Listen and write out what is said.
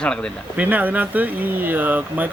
നടക്കത്തില്ല. പിന്നെ അതിനകത്ത് ഈ